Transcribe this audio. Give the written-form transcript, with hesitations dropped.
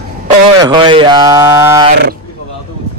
ओए होए यार।